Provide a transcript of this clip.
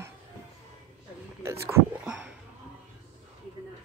It's cool.